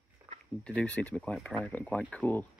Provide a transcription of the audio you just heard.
They do seem to be quite private and quite cool.